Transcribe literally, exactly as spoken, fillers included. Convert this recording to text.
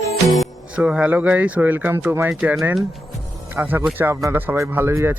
So hello guys, welcome to my channel. আশা করছি আপনারা সবাই ভালোই আছেন।